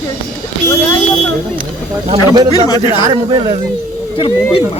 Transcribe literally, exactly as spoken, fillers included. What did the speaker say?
ഒരായിരം നന്ദി. ആരെ മൊബൈൽ?